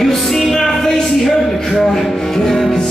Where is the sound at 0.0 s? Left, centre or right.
Centre.